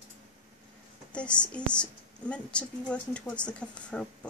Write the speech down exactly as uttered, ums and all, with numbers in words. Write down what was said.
This is meant to be working towards the cover for a book.